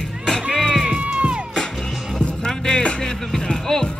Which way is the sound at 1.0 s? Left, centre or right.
Right.